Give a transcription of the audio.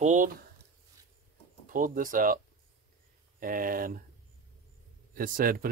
Pulled this out, and it said put